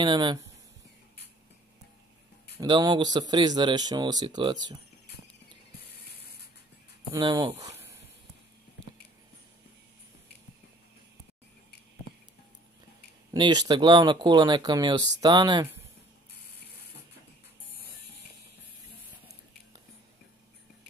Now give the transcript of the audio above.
Me. Da li mogu sa freeze da rešim ovu situaciju? Ne mogu. Ništa, glavna kula neka mi ostane.